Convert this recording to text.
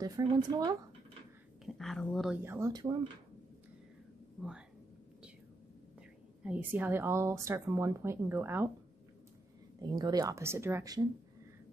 Different once in a while. I can add a little yellow to them. 1, 2, 3. Now you see how they all start from one point and go out? They can go the opposite direction.